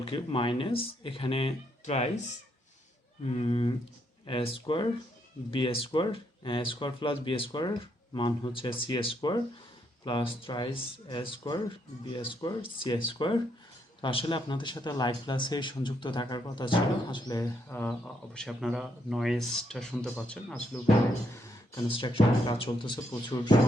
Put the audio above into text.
Cube minus এখানে thrice a square b square, a square plus b square মান হচ্ছে c square plus thrice a square b square c square. তো আসলে আপনাদের সাথে live ক্লাসে সংযুক্ত থাকার কথা ছিল। আসলে অবশ্যই আপনারা নয়েজটা শুনতে পাচ্ছেন। আসলে উপরে কনস্ট্রাকশনের কাজ চলতেছে, প্রচুর।